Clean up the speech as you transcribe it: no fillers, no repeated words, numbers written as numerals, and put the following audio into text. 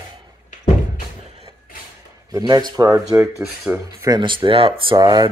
The next project is to finish the outside.